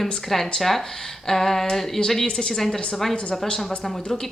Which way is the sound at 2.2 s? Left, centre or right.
Left.